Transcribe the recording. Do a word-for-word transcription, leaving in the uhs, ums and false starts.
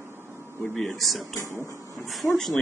would be acceptable. Unfortunately,